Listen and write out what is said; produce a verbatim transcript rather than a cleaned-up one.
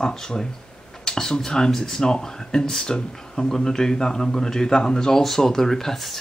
Actually, sometimes it's not instant. I'm gonna do that and I'm gonna do that. And there's also the repetitive.